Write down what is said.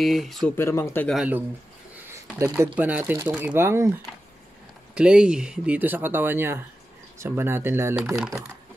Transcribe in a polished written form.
Superman Tagalog. Dagdag pa natin tong ibang clay dito sa katawan niya. Saan ba natin lalagyan to?